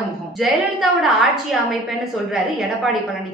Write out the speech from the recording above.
முகம். ஜெயலலிதாவோட ஆட்சி அமைப்பேன்னு சொல்றாரு எடப்பாடி பழனிசாமி.